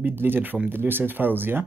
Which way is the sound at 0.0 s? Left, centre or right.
Right.